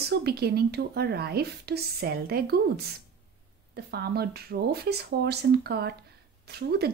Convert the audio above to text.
Beginning to arrive to sell their goods. The farmer drove his horse and cart through the